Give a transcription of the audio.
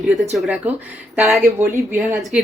ভিডিওতে চোখ রাখো। তার আগে বলি, বিহান আজকে।